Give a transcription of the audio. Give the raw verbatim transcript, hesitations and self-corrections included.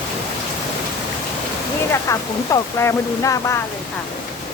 นี่แหละค่ะฝนตกแรงมาดูหน้าบ้านเลยค่ะ